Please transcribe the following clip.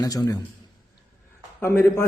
چاہندے ہو؟ آ میرے پاس۔